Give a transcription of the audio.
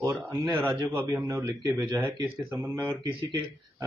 और अन्य राज्यों को अभी हमने और लिख के भेजा है कि इसके संबंध में अगर किसी के